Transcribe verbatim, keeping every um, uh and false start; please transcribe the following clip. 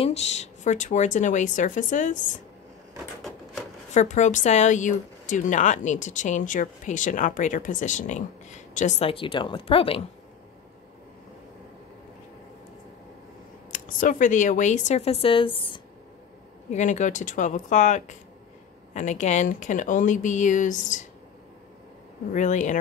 For towards and away surfaces. For probe style, you do not need to change your patient operator positioning, just like you don't with probing. So for the away surfaces, you're gonna go to twelve o'clock, and again, can only be used really in a